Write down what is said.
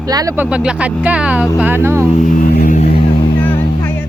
Lalo pag maglakad ka, paano? Kaya.